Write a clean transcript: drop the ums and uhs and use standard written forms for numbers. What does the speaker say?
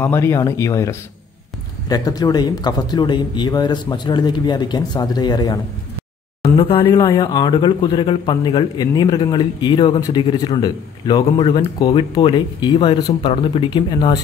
മഹാമാരിയാണ് ഈ വൈറസ്. രക്തത്തിലൂടെയും കഫത്തിലൂടെയും ഈ വൈറസ് മറ്റൊരാളിലേക്ക് വ്യാപിക്കാൻ സാധ്യതയേറെയാണ്. കന്നുകാലികളായ ആടുകൾ, കുതിരകൾ, പന്നികൾ എന്നീ മൃഗങ്ങളിൽ ഈ രോഗം സ്ഥിരീകരിച്ചിട്ടുണ്ട്. ലോകം മുഴുവൻ കോവിഡ് പോലെ ഈ വൈറസും പടർന്നു പിടിക്കും എന്ന.